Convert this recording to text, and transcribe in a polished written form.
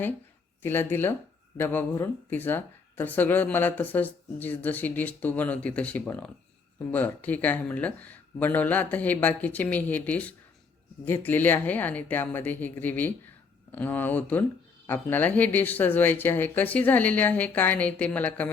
तिला दिलं डबा भरून तिचा. तर सगळं मला तसंच जशी डिश तू बनवती तशी बनवलं. बरं, ठीक आहे म्हणलं, बनवलं. आता हे बाकीचे मी हे डिश घेतलेले आहे आणि त्यामध्ये ही ग्रेव्ही ओतून आपणाला हे डिश सजवायची आहे. कशी झालेली आहे काय नाही ते मला कमेंट.